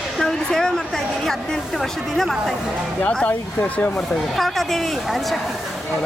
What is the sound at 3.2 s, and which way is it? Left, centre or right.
Speech, left.